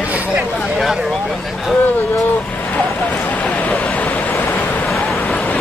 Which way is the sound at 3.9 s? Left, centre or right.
Left.